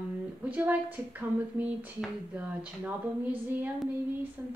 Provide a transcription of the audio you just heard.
Would you like to come with me to the Chernobyl Museum maybe sometime?